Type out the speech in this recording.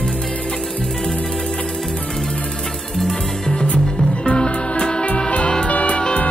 (no speech)